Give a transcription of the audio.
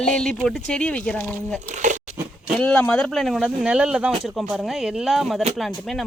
அள்ளி அள்ளி போட்டு செடியை வைக்கிறாங்க இவங்க. எல்லா மதர் பிளான்ட் கொண்டாந்து நிழல்ல தான் வச்சுருக்கோம் பாருங்கள். எல்லா மதர் பிளான்ட்டுமே.